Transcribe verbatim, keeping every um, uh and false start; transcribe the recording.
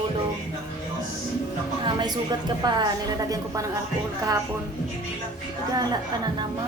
Ulo. Ah, may sugat ka pa. Nilalagyan ko pa ng alcohol kahapon. Gala ka na naman.